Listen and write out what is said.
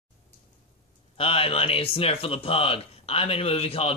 Hi, my name's Snurfle the Pug. I'm in a movie called